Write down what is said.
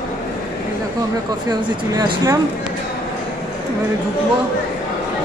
এই দেখো, আমরা কফি হাউসে চলে আসলাম, এবারে ঢুকবো।